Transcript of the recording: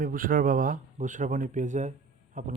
আমি বুশরার বাবা, বুশরা বনি পেজে আপনার।